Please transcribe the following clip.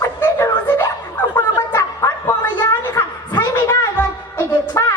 นี่ดูสิเนี่ยเอามือมาจับวัดพวงระยะนี่ค่ะ ใช้ไม่ได้เลยไอเด็กบ้า